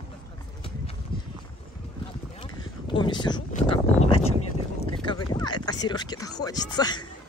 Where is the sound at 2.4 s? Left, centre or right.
Centre.